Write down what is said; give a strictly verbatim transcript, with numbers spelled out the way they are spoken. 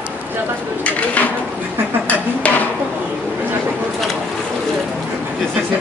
Já tá de dor de cabeça, já? Já pegou.